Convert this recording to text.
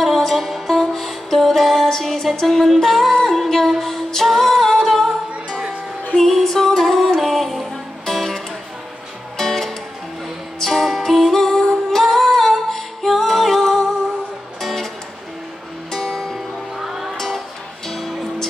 떨어졌다 또다시 살짝만 당겨줘도 네 손 안에 잡히는 난 요요.